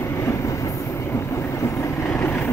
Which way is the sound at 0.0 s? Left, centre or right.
Left.